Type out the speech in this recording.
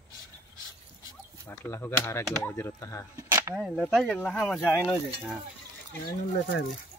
पाटला होगा हारा के ओजरता है। नहीं, लेता ही लहा मजा आइनो जे। हाँ। आइनो लेता है।